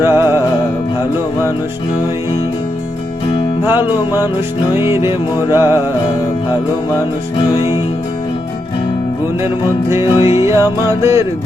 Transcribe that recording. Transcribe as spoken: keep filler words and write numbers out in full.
ভালো মানুষ নই, ভালো মানুষ নই রে মোরা, ভালো মানুষ নই। গুণের মধ্যে ওই আমাদের।